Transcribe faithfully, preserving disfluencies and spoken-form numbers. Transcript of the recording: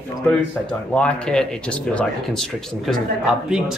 boot, they don't like it, it just feels like it constricts them, because a big